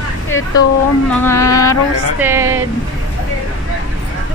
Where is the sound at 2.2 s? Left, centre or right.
Centre.